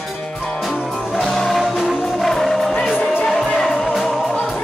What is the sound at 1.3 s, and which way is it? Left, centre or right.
Music, centre.